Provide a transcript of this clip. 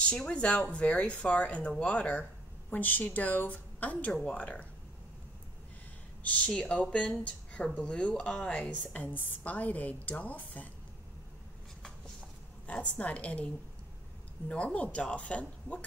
She was out very far in the water when she dove underwater. She opened her blue eyes and spied a dolphin. That's not any normal dolphin. What